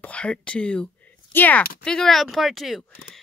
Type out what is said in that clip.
Part 2. Yeah, figure out in part 2.